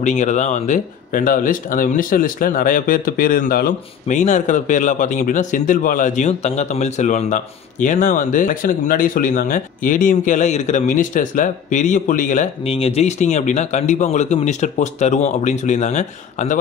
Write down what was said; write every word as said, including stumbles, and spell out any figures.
அப்படிங்கிறதான் வந்து ரெண்டாவது லிஸ்ட். அந்த மினிஸ்டர் லிஸ்ட்டில் நிறைய பேர்த்து பேர் இருந்தாலும் மெயினாக இருக்கிற பேர்லாம் பார்த்தீங்க அப்படின்னா செந்தில் பாலாஜியும் தங்கத்தமிழ் செல்வன் தான். ஏன்னா வந்து எலெக்ஷனுக்கு முன்னாடியே சொல்லியிருந்தாங்க, ஏடிஎம்கேல இருக்கிற மினிஸ்டர்ஸில் பெரிய புள்ளிகளை நீங்கள் ஜெயிச்சிட்டிங்க அப்படின்னா கண்டிப்பாக உங்களுக்கு மினிஸ்டர் போஸ்ட் தருவோம் அப்படின்னு சொல்லியிருந்தாங்க. அந்த.